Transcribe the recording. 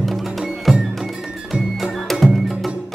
(no speech)